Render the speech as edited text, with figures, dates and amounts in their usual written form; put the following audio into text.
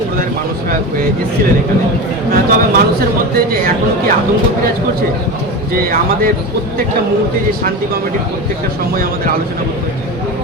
সম্প্রদায়ের মানুষরা এসেছিলেন এখানে। তবে মানুষের মধ্যে যে এখনও কি আতঙ্ক বিরাজ করছে যে আমাদের প্রত্যেকটা মুহূর্তে যে শান্তি কমিটির প্রত্যেকটা সময় আমাদের আলোচনা করতে হচ্ছে?